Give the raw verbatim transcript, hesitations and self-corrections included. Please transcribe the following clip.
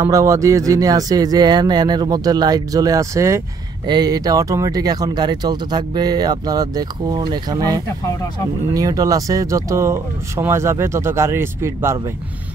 আমরা ওয়াদি জিনে আছে, এই যে এন এন এর মধ্যে লাইট জ্বলে আছে। এই এটা অটোমেটিক এখন গাড়ি চলতে থাকবে। আপনারা দেখুন এখানে নিউট্রাল আছে, যত সময় যাবে তত গাড়ির স্পিড বাড়বে।